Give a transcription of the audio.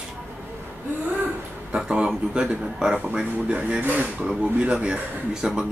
Tertolong juga dengan para pemain mudanya ini yang kalau gue bilang ya bisa.